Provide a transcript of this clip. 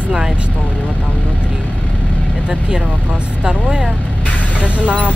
Знает, что у него там внутри. Это первый вопрос. Второе, это жена.